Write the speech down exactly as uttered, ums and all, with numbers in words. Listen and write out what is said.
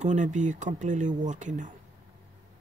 Gonna be completely working now.